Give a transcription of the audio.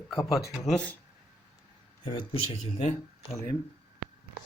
Kapatıyoruz. Evet, bu şekilde alayım.